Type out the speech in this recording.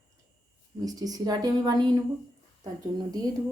মিষ্টি শিরাটি আমি বানিয়ে নেব, তার জন্য দিয়ে দেবো।